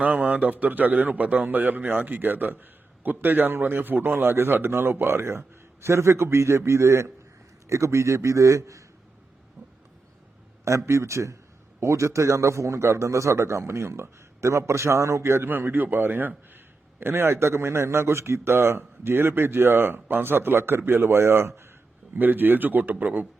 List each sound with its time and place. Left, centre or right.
0.0 s a man's voice: right
10.7 s a man's voice: right
11.8 s a man's voice: right
15.4 s speech: right
17.0 s a man's voice: right
22.1 s a man's voice: right